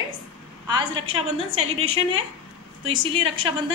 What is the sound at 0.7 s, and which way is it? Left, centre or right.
A woman's voice, centre.